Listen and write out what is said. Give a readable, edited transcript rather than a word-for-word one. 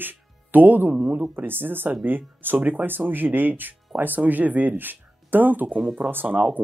Todo mundo precisa saber sobre quais são os direitos, quais são os deveres, tanto como profissional,